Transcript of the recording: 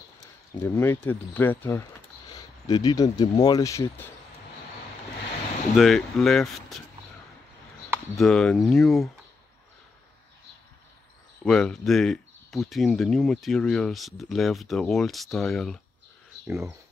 They made it better. They didn't demolish it. They left the new, well, they put in the new materials, left the old style, you know.